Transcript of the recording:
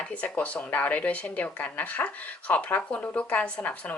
ที่จะกดส่งดาวได้ด้วยเช่นเดียวกันนะคะ ขอบพระคุณทุกๆการสนับสนุน